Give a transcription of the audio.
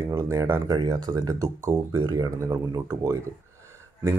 നേടാൻ കഴിയാത്തതിന്റെ ദുഃഖവും പേറിയാണ് നിങ്ങൾ മുന്നോട്ട് പോയത്.